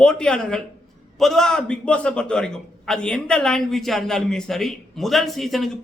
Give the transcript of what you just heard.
போட்டியாளர்கள் பொதுவாக பிக் பாஸை பொறுத்த வரைக்கும் அது எந்த லாங்குவேஜாக இருந்தாலுமே சரி, முதல் சீசனுக்கு.